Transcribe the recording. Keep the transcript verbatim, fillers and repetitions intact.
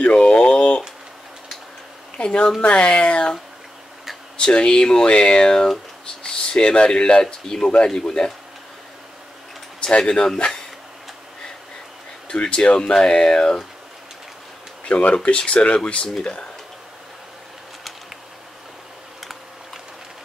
요. 전 엄마예요. 전 이모예요. 세 마리를 낳 이모가 아니구나. 작은 엄마. 둘째 엄마예요. 평화롭게 식사를 하고 있습니다.